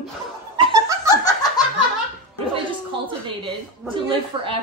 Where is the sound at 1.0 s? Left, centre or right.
Centre.